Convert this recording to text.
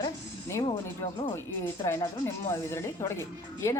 ನೀವು ನಿಜವಾಗ್ಲೂ ಈ ಥರ ಏನಾದರೂ ನಿಮ್ಮ ಇದರಲ್ಲಿ ತೊಡಗಿ. ಏನು.